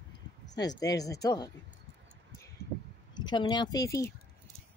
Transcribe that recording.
It's not as bad as I thought. You coming out, Fifi?